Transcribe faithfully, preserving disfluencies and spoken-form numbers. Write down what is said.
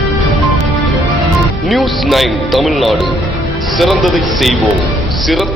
News nine Tamil Nadu, சிறந்ததை செய்வோம், சிறந்த.